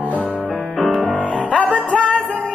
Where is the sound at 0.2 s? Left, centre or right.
Left.